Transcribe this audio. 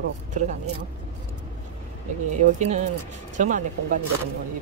들어가네요. 여기는 저만의 공간이거든요.